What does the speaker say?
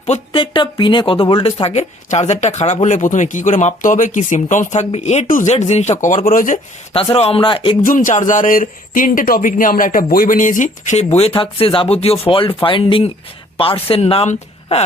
প্রত্যেকটা পিনে কত ভোল্টেজ থাকে, চার্জারটা খারাপ হলে প্রথমে কি করে মাপতে হবে, কি সিমটমস থাকবে, A to Z জিনিসটা কভার করা হয়েছে। তাছাড়াও আমরা এক্সুম চার্জারের তিনটে টপিক নিয়ে আমরা একটা বই বানিয়েছি। সেই বইয়ে থাকছে যাবতীয় ফল্ট ফাইন্ডিং, পার্টসের নাম, হ্যাঁ।